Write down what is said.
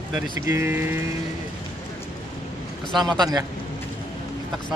Dari segi keselamatan ya, kita.